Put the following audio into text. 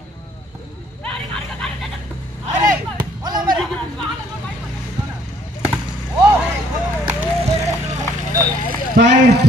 5.